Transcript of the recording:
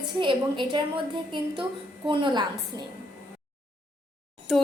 এবং এটার মধ্যে কিন্তু কোনো লাম্পস নেই। তো।